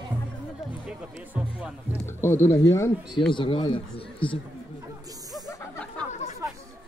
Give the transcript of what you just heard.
Aw tunah hian Thiau Zangaia.